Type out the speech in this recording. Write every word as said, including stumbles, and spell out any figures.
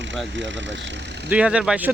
প্রায় দুই হাজার বাইশশো। দুই হাজার বাইশশো।